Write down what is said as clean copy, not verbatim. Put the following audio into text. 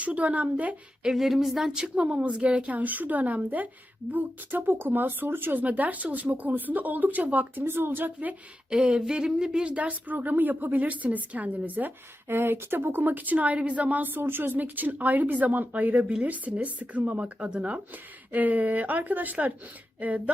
Şu dönemde evlerimizden çıkmamamız gereken şu dönemde bu kitap okuma, soru çözme, ders çalışma konusunda oldukça vaktimiz olacak ve verimli bir ders programı yapabilirsiniz kendinize. Kitap okumak için ayrı bir zaman, soru çözmek için ayrı bir zaman ayırabilirsiniz sıkılmamak adına. Arkadaşlar.